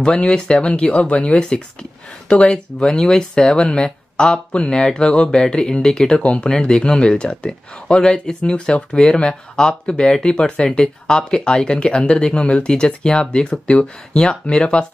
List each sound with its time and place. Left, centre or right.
0.0 s speech: centre